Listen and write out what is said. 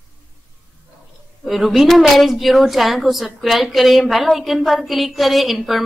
Rubina marriage bureau channel को subscribe करें, bell icon पर क्लिक करें।